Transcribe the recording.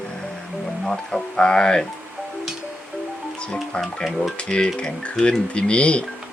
หมุนน็อตเข้าไป เช็คความแข็งโอเค แข็งขึ้นทีนี้